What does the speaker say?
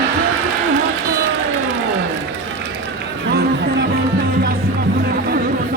বলতে না বলতেই আশরাফুলের।